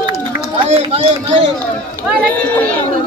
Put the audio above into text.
Baik, baik, baik.